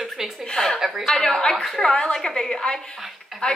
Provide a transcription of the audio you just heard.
Which makes me cry every time I know, I cry like a baby. I